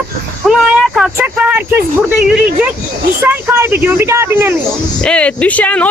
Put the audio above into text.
Bunu ayağa kalkacak ve herkes burada yürüyecek. Düşen kaybediyor. Bir daha binemiyor. Evet, düşen o.